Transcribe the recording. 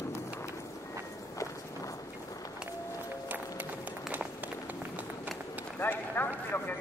第3組の結